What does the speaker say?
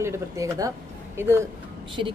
ഒരു പ്രത്യേകത ഇത് ശരിക്കും.